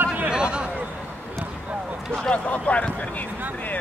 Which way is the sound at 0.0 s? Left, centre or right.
Right.